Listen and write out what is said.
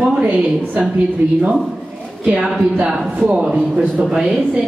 Cuore è San Pietrino, che abita fuori questo paese.